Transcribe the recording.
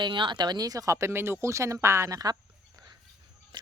เนาะแต่วันนี้จะขอเป็นเมนูกุ้งแช่น้ำปลานะครับ